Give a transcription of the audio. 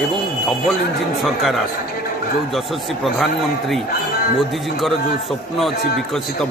ଏବଂ double engine ସରକାର ଆସୁ। ଯେଉଁ ଯଶସ୍ୱୀ ପ୍ରଧାନମନ୍ତ୍ରୀ ମୋଦିଜୀଙ୍କର ଯେଉଁ ସ୍ୱପ୍ନ ଅଛି ବିକଶିତ।